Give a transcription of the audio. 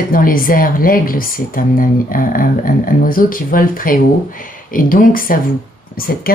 Dans les airs, l'aigle, c'est un oiseau qui vole très haut. Et donc, cette carte